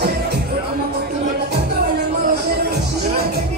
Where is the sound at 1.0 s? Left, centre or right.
Right.